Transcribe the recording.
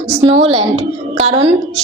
স্নোল্যান্ড, কারণ।